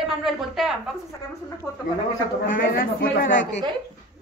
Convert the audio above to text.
Manuel, voltea. Vamos a sacarnos una foto para que la A ver, así para que.